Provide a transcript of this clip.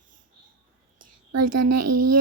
അതുപോലെ തന്നെ ഈ